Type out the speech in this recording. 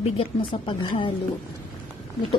Bigat na sa paghalo. Luto.